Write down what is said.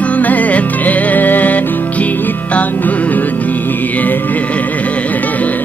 ねて北国へ。